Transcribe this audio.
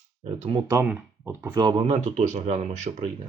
Тому там от по фіал абонементу точно глянемо, що прийде.